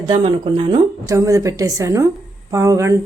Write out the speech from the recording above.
అనుకున్నాను. స్టవ్ మీద పెట్టేశాను. పావు గంట.